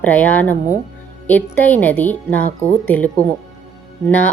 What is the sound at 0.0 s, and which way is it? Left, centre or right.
A woman's voice, centre.